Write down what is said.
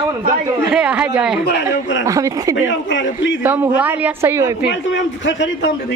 अरे आ जाए। ऊपर आ जाओ, ऊपर आ जाओ। अब इतनी देर ऊपर आ जाओ प्लीज। तो मोबाइल या सही हो फिर। मोबाइल तुम्हें हम खरीद तो हम दे देंगे।